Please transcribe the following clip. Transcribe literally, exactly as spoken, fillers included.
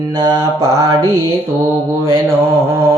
ನಿನ್ನ ಪಾಡಿ ತೂಗುವೆನೋ.